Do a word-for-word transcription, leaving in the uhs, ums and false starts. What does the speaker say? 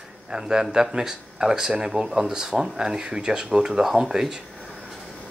And then that makes Alexa enabled on this phone. And if you just go to the home page,